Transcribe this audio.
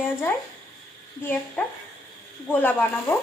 যায়, দিয়ে একটা গোলা বানাবো।